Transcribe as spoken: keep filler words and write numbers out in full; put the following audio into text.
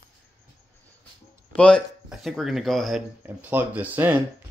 But I think we're gonna go ahead and plug this in.